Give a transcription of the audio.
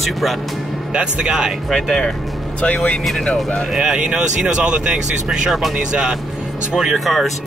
Supra, that's the guy right there. I'll tell you what you need to know about it. Yeah, he knows all the things. He's pretty sharp on these sportier cars.